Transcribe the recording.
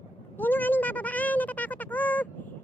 Yan yung aming bababaan. Natatakot ako.